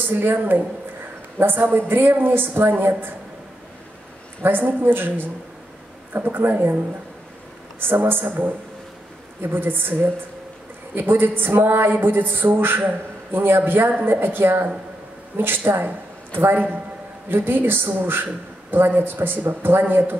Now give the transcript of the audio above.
Вселенной, на самой древней из планет возникнет жизнь, обыкновенно, сама собой, и будет свет, и будет тьма, и будет суша, и необъятный океан. Мечтай, твори, люби и слушай планету, спасибо, планету.